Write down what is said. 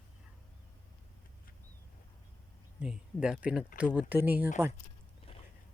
Ni, da pinagtubod to ni nga kwan.